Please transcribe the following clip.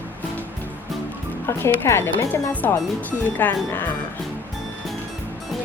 โอเคค่ะ เดี๋ยวแม่จะมาสอนวิธีการ